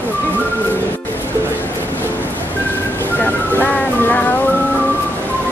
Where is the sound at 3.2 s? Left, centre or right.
Left.